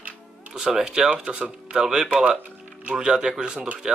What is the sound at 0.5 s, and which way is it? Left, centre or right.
Speech, centre.